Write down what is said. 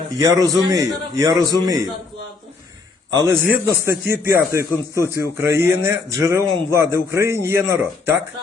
Я розумію, я розумію. Зарплату. Але згідно статті 5 Конституції України, джерелом влади в Україні є народ, так?